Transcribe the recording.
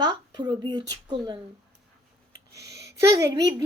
Probiyotik kullanın. Sözlerimi.